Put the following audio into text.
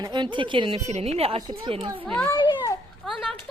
Ön tekerinin freniyle arka tekerinin freni. Hayır. Anahtar.